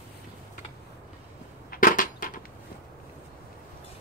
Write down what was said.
(no speech)